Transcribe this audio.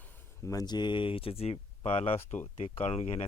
म्हणजे ह्याचे जी पाला असतो ते काढून घेण्यास.